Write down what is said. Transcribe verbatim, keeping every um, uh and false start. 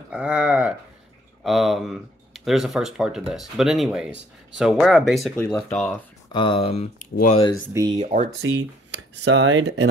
Ah, um, there's a first part to this. But anyways, so where I basically left off um, was the artsy side, and